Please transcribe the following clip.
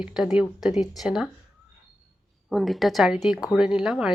দিকটা দিয়ে উঠতে দিচ্ছে না। মন্দিরটা চারিদিক ঘুরে নিলাম। আর